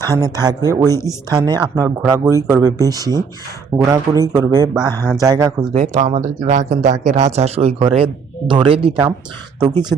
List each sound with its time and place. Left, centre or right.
0.1 s speech: centre
5.7 s speech: right